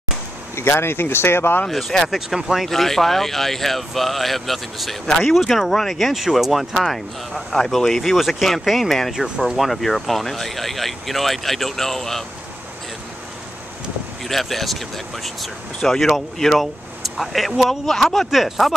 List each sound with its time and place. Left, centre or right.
0.6 s speech: left
1.7 s speech: centre
2.1 s speech: centre
2.6 s speech: centre
14.2 s speech: centre